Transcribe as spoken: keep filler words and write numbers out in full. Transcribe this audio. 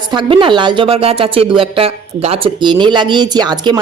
থাকবে না, লাল জবার গাছ আছে, দু একটা গাছ এনে লাগিয়েছি আজকে।